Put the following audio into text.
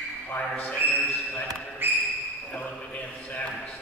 Choir singers, lectors, Philip again, sacristan.